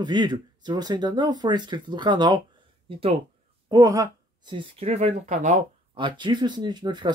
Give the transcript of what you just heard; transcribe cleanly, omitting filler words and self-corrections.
Vídeo, se você ainda não for inscrito no canal, então corra, se inscreva aí no canal, ative o sininho de notificação.